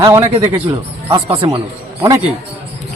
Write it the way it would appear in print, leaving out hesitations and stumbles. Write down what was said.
হ্যাঁ, অনেকে দেখেছিল, আশপাশে মানুষ অনেকেই।